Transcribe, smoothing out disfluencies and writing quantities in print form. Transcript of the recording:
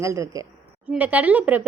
இருக்குது. இந்த கடலைப்பருப்பு.